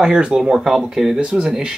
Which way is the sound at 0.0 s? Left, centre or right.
Centre.